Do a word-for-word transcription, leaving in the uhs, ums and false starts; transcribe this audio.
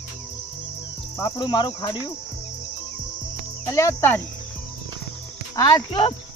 બાપડું મારું ખાડ્યું. અલ્યા તારી, આ કયો?